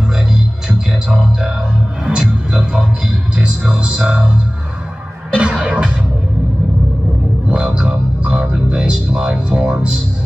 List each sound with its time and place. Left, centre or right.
0.7 s a sound: centre
2.0 s speech: centre
5.4 s music: right
7.4 s music: right